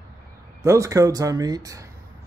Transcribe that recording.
Those codes I meet.